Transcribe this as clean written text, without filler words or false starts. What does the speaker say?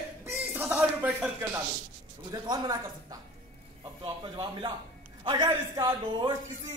20,000 रुपए खर्च कर डालूं तो मुझे कौन मना कर सकता है? अब तो आपका जवाब मिला। अगर इसका गोश्त किसी